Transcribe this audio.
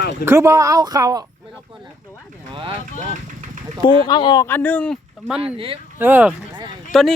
คือบ่เอาเข้า ปลูกเอาออกอันนึง มัน เออ ตัวนี้